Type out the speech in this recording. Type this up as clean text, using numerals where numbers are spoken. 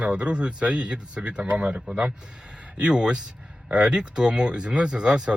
Одружуються і їдуть собі там в Америку. Да? І ось рік тому зі мною зв'язався.